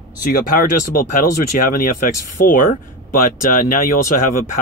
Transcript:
So you got power adjustable pedals, which you have in the FX4, but now you also have a